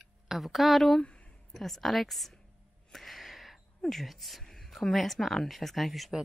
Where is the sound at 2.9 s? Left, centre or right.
Centre.